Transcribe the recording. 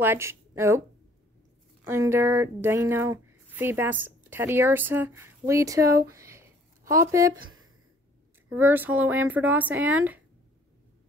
Fletch, oh, Linder, Dino, Feebas, Teddiursa, Leto, Hoppip, Reverse Holo Ampharos, and